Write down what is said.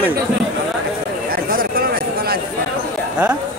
হ্যাঁ।